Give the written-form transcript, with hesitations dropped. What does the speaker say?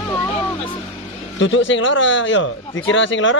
Duduk sing lara, yo, dikira sing lara.